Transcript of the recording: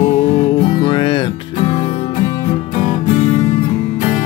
Granted.